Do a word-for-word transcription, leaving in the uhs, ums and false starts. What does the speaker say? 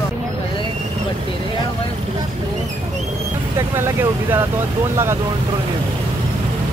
ताका मेळ्ळा घेवपी जाला तो दोन लाखाचो ड्रोन घेवपी.